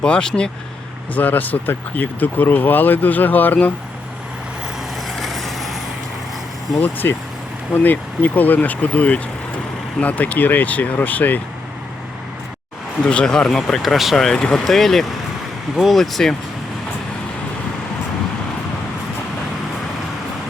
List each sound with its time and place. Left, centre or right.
0.0 s speech: centre
1.1 s speech: left
5.0 s vehicle: centre
6.7 s speech: left
13.1 s speech: centre